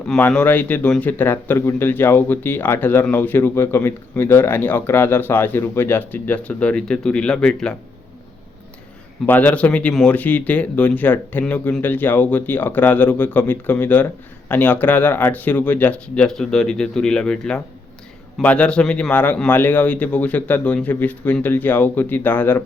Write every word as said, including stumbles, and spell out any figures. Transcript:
मानोरा इथे दोनशे त्र्याहत्तर क्विंटलची आवक होती, आठ हजार नऊशे रुपये कमीत कमी दर आणि अकरा हजार सहाशे रुपये जास्तीत जास्त दर इथे तुरीला भेटला. बाजार समिती मोर्शी इथे दोनशे अठ्ठ्याण्णव क्विंटलची आवक होती, अकरा हजार रुपये कमीत कमी दर आणि अकरा हजार आठशे रुपये जास्तीत जास्त दर इथे तुरीला भेटला. बाजार समिती मारा मालेगाव इथे बघू शकता, दोनशे वीस क्विंटलची आवक होती, दहा हजार.